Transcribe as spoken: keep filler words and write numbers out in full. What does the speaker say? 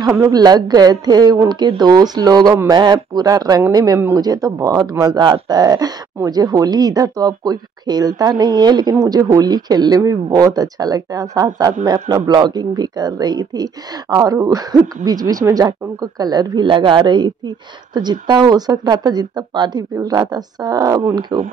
हम लोग लग गए थे, उनके दोस्त लोग और मैं पूरा रंगने में। मुझे तो बहुत मज़ा आता है। मुझे होली इधर तो अब कोई खेलता नहीं है, लेकिन मुझे होली खेलने में बहुत अच्छा लगता है। और साथ साथ मैं अपना ब्लॉगिंग भी कर रही थी और बीच बीच में जाकर उनको कलर भी लगा रही थी। तो जितना हो सक रहा था, जितना पानी मिल रहा था, सब उनके ऊपर।